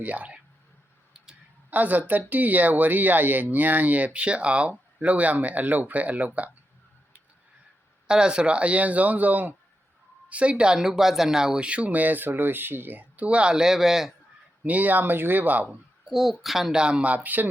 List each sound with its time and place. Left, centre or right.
0.0 s speech: right
1.7 s speech: right
8.0 s speech: centre
14.6 s speech: right
16.0 s speech: centre; by 17.5 s right